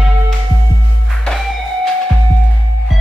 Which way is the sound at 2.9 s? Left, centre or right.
Centre.